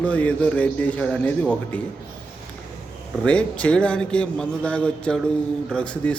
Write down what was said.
ఏదో రేప్ చేశాడు అనేది ఒకటి. రేప్ చేయడానికే మందు తాగొచ్చాడు, డ్రగ్స్.